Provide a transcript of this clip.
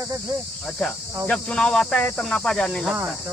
अच्छा, जब चुनाव आता है तब नापा जाने लगता है।